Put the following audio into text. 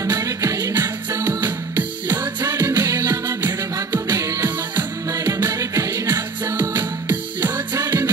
मर्काई नाचौँ। लोछार मेलामा भेट भएको बेलामा कम्मर मर्काई नाचौँ। लोछार।